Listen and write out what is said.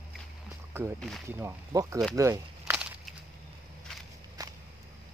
เกิดอีกพี่น้อง บ่เกิดเลย